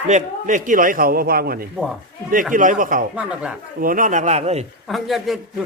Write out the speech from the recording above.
เลขกี่ร้อยเขาบ่พองวดนี้ บ่ เลขกี่ร้อยบ่เขา นอนหลัก บ่นอนหลักๆเลย ๆอังจะ